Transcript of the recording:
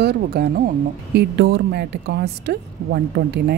కర్వ్గాను ఉన్ను. ఈ door mat cost 129.